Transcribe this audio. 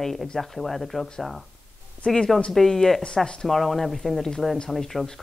Exactly where the drugs are. Ziggy's going to be assessed tomorrow on everything that he's learnt on his drugs.